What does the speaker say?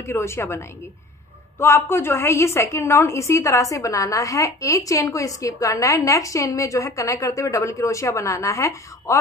Crochet बनाएंगे। तो आपको जो है ये सेकंड राउंड इसी तरह से बनाना है, एक चेन को स्किप करना है, नेक्स्ट चेन में जो है कनेक्ट करते हुए डबल क्रोशिया बनाना है और।